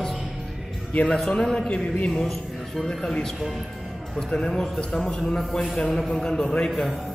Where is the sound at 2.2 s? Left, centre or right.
Centre.